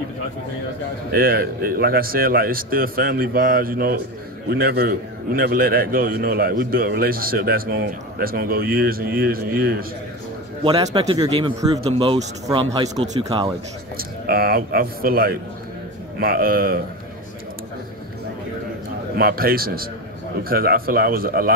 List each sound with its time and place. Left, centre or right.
1.1 s a man's voice: right
10.6 s speech: centre
13.9 s a man's voice: right
19.1 s a man's voice: right